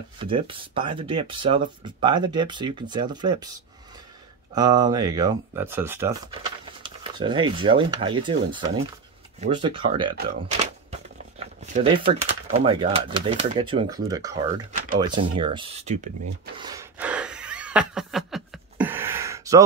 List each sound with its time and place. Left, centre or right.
0.2 s speech: centre
4.6 s speech: centre
16.5 s a sound: centre